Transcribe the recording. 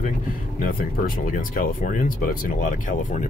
Nothing personal against Californians, but I've seen a lot of California